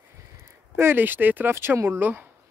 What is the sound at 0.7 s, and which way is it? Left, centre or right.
Speech, right.